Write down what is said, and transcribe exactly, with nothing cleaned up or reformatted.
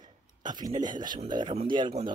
A finales de la Segunda Guerra Mundial, cuando